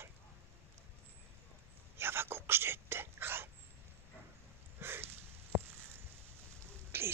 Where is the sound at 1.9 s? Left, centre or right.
Right.